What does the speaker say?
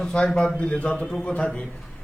6 বাদ দিলে যতটুকু থাকে।